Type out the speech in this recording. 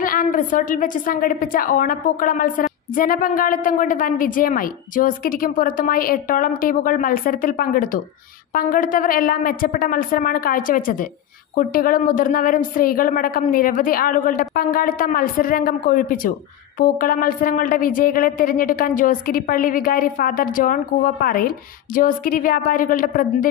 And റിസോർട്ടിൽ വെച്ച് സംഘടിപ്പിച്ച ഓണപ്പൂക്കള മത്സരം ജനപങ്കാളിത്തം കൊണ്ട് വൻ വിജയമായി. ജോസ്ഗിരിക്കും പുറത്തുമായി 8ഓളം ടീമുകൾ മത്സരത്തിൽ പങ്കെടുത്തു. പങ്കെടുത്തവർ എല്ലാം മെച്ചപ്പെട്ട മത്സരമാണ് കാഴ്ചവെച്ചത്. കുട്ടികളും മുതിർന്നവരും സ്ത്രീകളുമടക്കം നിരവധി ആളുകളുടെ പങ്കാളിത്തം മത്സരരംഗം കൊഴുപ്പിച്ചു. പൂക്കള മത്സരങ്ങളുടെ വിജയികളെ തിരഞ്ഞെടുക്കാൻ ജോസ്ഗിരി പള്ളി വികാരി ഫാദർ ജോൺ കൂവപ്പാറയിൽ, ജോസ്ഗിരി വ്യാപാരികളുടെ പ്രതിനിധി.